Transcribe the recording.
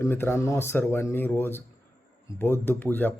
मित्रांनो, सर्वांनी रोज बौद्ध पूजा.